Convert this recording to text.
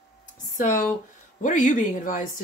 So what are you being advised to